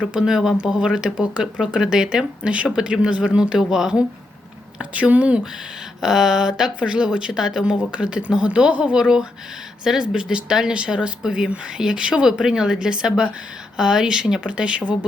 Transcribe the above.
Пропоную вам поговорити про кредити, на що потрібно звернути увагу, чому так важливо читати умови кредитного договору. Зараз більш детальніше розповім. Якщо ви прийняли для себе рішення про те, що ви